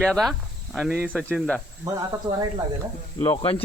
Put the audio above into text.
आता आणि सचिन दा. मग आता चोरायला लागेल हा? लोकांची.